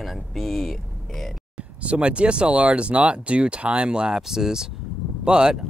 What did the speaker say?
Gonna be it. So my DSLR does not do time lapses, but